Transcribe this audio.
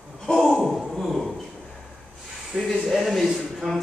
Oh! Previous enemies would come.